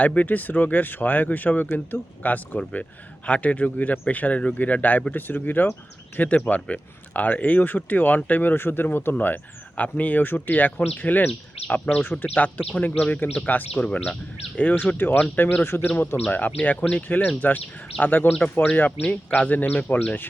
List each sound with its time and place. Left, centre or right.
0.0 s speech: left
15.4 s speech: left
15.6 s speech: left
16.3 s speech: left